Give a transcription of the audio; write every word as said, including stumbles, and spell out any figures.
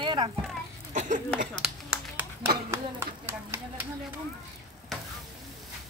Era. Ayúdale porque la niña no le abunda.